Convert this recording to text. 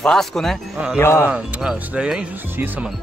Vasco, né? Ah, não, não, não, isso daí é injustiça, mano.